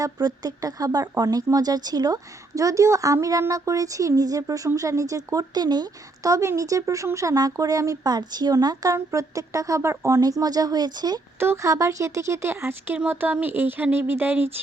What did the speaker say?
প্রত্যেকটা খাবার অনেক মজার ছিল। যদিও আমি রান্না করেছি, নিজের প্রশংসা নিজের করতে নেই, তবে নিজের প্রশংসা না করে আমি পারছিও না, কারণ প্রত্যেকটা খাবার অনেক মজা হয়েছে। তো খাবার খেতে খেতে আজকের মতো আমি এইখানেই বিদায় নিচ্ছি।